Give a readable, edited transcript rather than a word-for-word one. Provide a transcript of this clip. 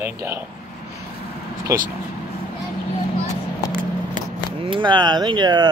Thank you. It's close enough. Nah, thank you.